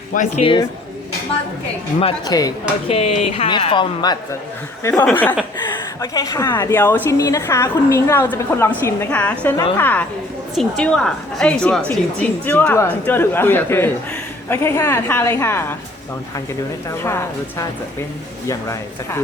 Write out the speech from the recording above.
What is this? Mud cake. Mud cake. โอเคค่ะ Made from mud. ไม่พอ โอเคค่ะ เดี๋ยวชิ้นนี้นะคะ คุณมิ้งเราจะเป็นคนลองชิมนะคะ เชิญนั่งค่ะฉิงจั่วเอ้ยฉิงจั่วฉิงจั่วถูกแล้ว 对啊对。 โอเคค่ะ ทานเลยค่ะ ลองทานกันดูนะจ๊ะว่ารสชาติจะเป็นอย่างไรสักครู่.